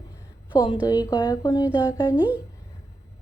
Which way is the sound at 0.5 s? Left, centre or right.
Centre.